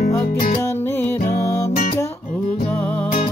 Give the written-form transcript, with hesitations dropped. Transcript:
आगे जाने राम क्या होगा।